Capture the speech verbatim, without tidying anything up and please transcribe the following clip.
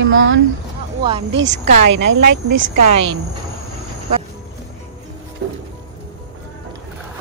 Lemon. That one, this kind. I like this kind. But